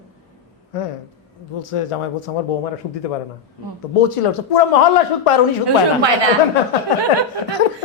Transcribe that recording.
হ্যাঁ, বলছে জামাই বলছে আমার বউ আমার সুখ দিতে পারে না। তো বউ ছিল পুরো মহল্লা সুখ পায় আর উনি সুখ পায় না। সুখ পায় না।